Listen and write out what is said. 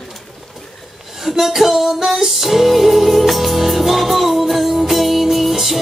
那可能性，我不能给你。